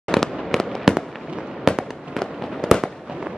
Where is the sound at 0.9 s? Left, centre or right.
Centre.